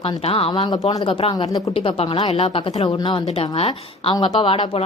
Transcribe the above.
உட்காந்துட்டான். அவன் அங்கே போனதுக்கப்புறம் அங்கேருந்து குட்டி பாப்பாங்களாம் எல்லா பக்கத்தில் ஒன்றா வந்துட்டாங்க. அவங்க அப்பா வாடா போலாம்.